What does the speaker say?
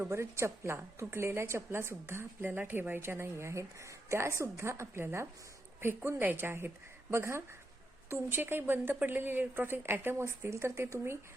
बरोबर चपला, तुटलेल्या चपलासुद्धा आपल्याला ठेवायच्या नाही आहेत, त्यासुद्धा आपल्याला फेकून द्यायच्या आहेत. बघा, तुमचे काही बंद पडलेले इलेक्ट्रॉनिक आयटम असतील तर ते तुम्ही